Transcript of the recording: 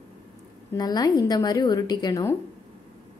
நல்லா இந்த மாதிரி உருட்டிக்கணும்.